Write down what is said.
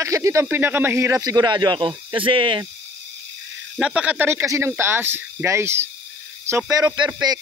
Akyat dito ang pinakamahirap sigurado ako. Kasi napakatarik kasi ng taas, guys. So pero perfect.